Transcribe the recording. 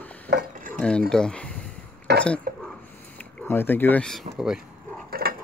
And that's it. All right, thank you guys. Bye-bye.